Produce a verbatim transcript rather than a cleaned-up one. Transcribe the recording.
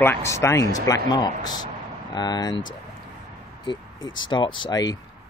Black stains, black marks, and it, it starts a,